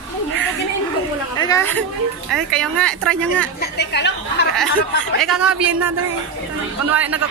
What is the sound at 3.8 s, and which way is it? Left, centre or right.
Speech, left.